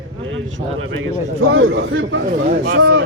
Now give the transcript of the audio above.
রহিম 4500।